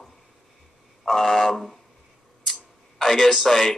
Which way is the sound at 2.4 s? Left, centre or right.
Centre.